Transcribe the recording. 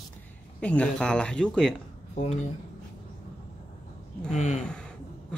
Nggak kalah juga ya. Foamnya.